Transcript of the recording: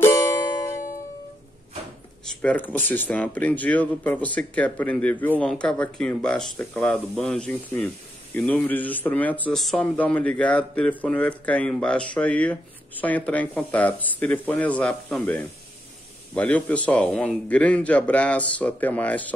Espero que vocês tenham aprendido. Para você que quer aprender violão, cavaquinho, baixo, teclado, banjo, enfim, inúmeros instrumentos, é só me dar uma ligada, o telefone vai ficar aí embaixo aí, só entrar em contato. Esse telefone é zap também. Valeu, pessoal, um grande abraço, até mais.